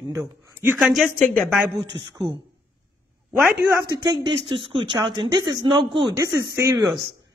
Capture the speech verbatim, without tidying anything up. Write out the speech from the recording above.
No. You can just take the Bible to school. Why do you have to take this to school, Charlton? This is not good. This is serious.